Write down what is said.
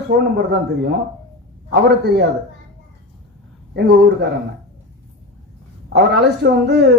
Phone number தான் தெரியும், அவரை தெரியாது. எங்கள் ஊருக்காரங்க. அவர் அழைச்சிட்டு வந்து.